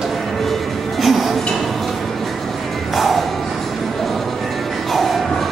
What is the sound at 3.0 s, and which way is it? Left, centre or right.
Music, centre.